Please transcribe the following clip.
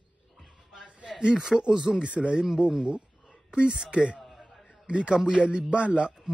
Il faut ozongisela ye mbongo, puisque likambo ya libala.